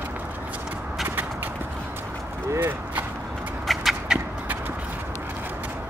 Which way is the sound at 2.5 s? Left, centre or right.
Right.